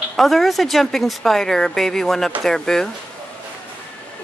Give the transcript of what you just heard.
Oh, there is a jumping spider, a baby one up there, Boo.